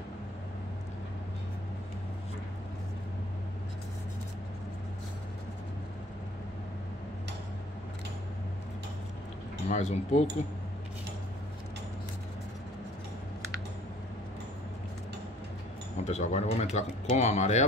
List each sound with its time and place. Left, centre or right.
9.7 s speech: left
16.0 s speech: left